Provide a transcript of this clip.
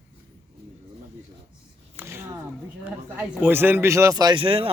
কইছেন 20,000 চাইছেন।